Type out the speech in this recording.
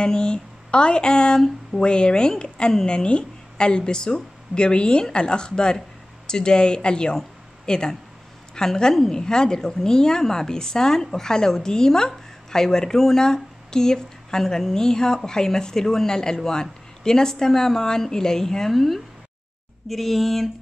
I am wearing، أنني ألبس، green الأخضر، today اليوم. إذا حنغني هذه الأغنية مع بيسان وحلا وديما، حيورونا كيف حنغنيها وحيمثلونا الألوان. لنستمع معا إليهم. Green.